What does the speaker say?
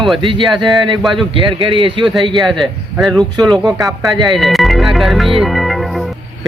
વધી ગયા છે અને એક બાજુ ઘેર ઘેર એસીઓ થઈ ગયા છે અને વૃક્ષો લોકો કાપતા જાય છે અને આ ગરમી.